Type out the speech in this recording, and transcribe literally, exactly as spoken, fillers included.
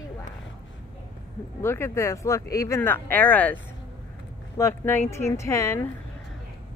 Wow. Look at this. Look, even the eras. Look, nineteen ten.